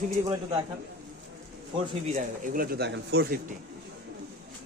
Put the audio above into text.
50 গুলো একটু দেখান, 450 এগুলো একটু দেখান, 450।